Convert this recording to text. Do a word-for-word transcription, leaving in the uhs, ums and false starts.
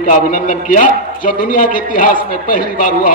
का अभिनंदन किया, जो दुनिया के इतिहास में पहली बार हुआ।